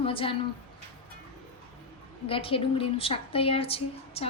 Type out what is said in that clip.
મજાનું ગાંઠિયા ડુંગળીનું શાક તૈયાર છે.